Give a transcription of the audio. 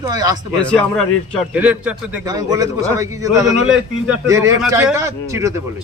আসতে পারে। এসে আমরা rate chart rate চার্টটা দেখে আমি বলে দেবো সবাইকে যে প্রয়োজন হলে তিন চারটে যে রেট দোকান আছে। চাইটা চিরতে বলে।